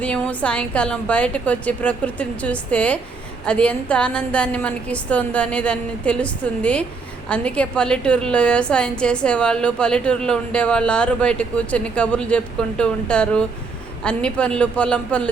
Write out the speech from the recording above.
ఉదయం సాయంకాలం బయటకు వచ్చి ప్రకృతిని చూస్తే అది ఎంత ఆనందాన్ని మనకి ఇస్తుందో అనేది అన్ని తెలుస్తుంది. అందుకే పల్లెటూరులో వ్యవసాయం చేసేవాళ్ళు, పల్లెటూరులో ఉండేవాళ్ళు ఆరు బయట కూర్చొని కబుర్లు చెప్పుకుంటూ ఉంటారు. అన్ని పనులు, పొలం పనులు.